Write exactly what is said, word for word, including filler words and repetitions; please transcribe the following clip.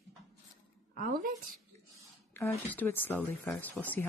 All of it? Uh, just do it slowly first. We'll see how.